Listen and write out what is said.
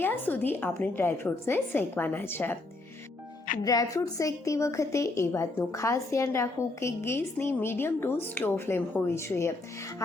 ત્યાં સુધી આપણે ડ્રાયફ્રૂટ્સને શેકવાના છે. ડ્રાયફ્રૂટ શેકતી વખતે એ વાતનું ખાસ ધ્યાન રાખવું કે ગેસની medium two slow flame હોવી જોઈએ.